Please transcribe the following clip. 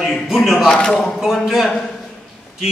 Die wunderbar kochen konnte.